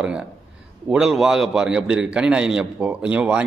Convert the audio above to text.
பாருங்கள், உடல் வாக பாருங்கள் எப்படி இருக்குது. கனி நாய் நீங்கள் வாங்கி.